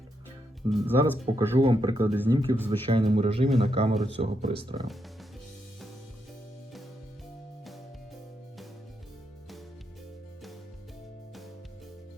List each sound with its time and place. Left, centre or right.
0.7 s speech: centre
1.2 s speech: right
2.1 s speech: centre
2.6 s speech: right